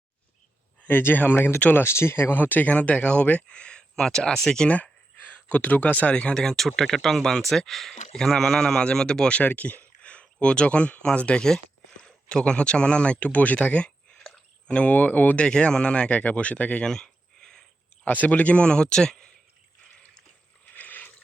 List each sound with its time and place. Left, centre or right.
0.8 s speech: left
1.8 s speech: left
2.4 s speech: left; by 4.7 s centre
5.3 s speech: left
6.3 s speech: centre
9.4 s a sound: left
10.7 s speech: left
11.4 s speech: centre; by 15.4 s left
15.4 s speech: left
16.8 s a sound: centre
18.0 s speech: left; by 19.3 s centre
20.7 s a sound: left